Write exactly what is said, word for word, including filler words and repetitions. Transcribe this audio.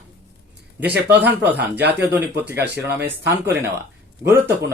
দেশের প্রধান প্রধান জাতীয় দৈনিক পত্রিকার শিরোনামে স্থান করে নেওয়া গুরুত্বপূর্ণ।